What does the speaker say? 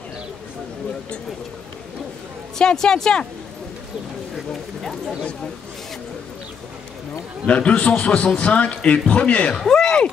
Tiens, tiens, tiens. La 265 est première. Oui.